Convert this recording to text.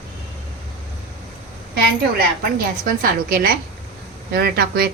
Pan ठेवलाय आपण, gas पण चालू केलाय. एवढं टाकूया.